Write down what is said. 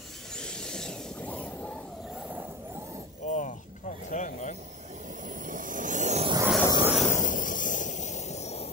Oh, can't turn, man.